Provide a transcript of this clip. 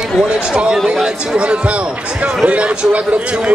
1 inch tall, weighing at 200 pounds. With an amateur record of 2.